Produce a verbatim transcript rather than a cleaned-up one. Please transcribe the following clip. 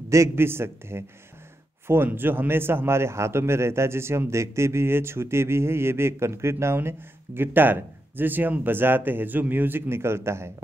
देख भी सकते हैं। फ़ोन जो हमेशा हमारे हाथों में रहता है, जिसे हम देखते भी है, छूते भी है, ये भी एक कंक्रीट नाउन है। गिटार जिसे हम बजाते हैं, जो म्यूजिक निकलता है।